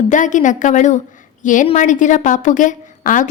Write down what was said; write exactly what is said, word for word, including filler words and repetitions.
ಮುದ್ದಾಗಿ ನಕ್ಕವಳು, ಏನು ಮಾಡಿದ್ದೀರಾ ಪಾಪುಗೆ? ಆಗ್ಲೇ?